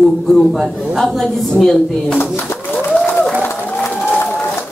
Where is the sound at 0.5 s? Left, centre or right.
Centre.